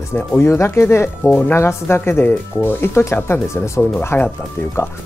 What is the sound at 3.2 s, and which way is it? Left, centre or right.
Speech, left.